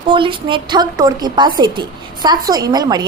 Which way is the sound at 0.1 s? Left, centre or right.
Right.